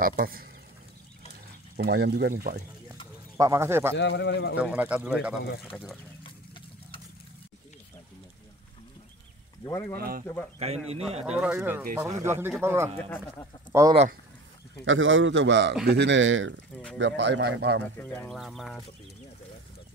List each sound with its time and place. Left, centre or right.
0.0 s speech: right
1.8 s a man's voice: right
3.3 s a man's voice: centre
3.9 s a man's voice: left
4.6 s speech: centre
6.2 s a sound: left
9.7 s speech: centre
9.9 s speech: right
10.2 s speech: centre
10.9 s a man's voice: right
11.3 s a man's voice: centre
14.9 s a man's voice: right
17.9 s speech: centre